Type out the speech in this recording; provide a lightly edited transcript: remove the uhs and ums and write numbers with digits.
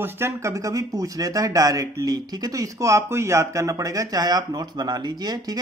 Question कभी कभी पूछ लेता है डायरेक्टली, ठीक है। तो इसको आपको याद करना पड़ेगा, चाहे आप नोट्स बना लीजिए, ठीक है।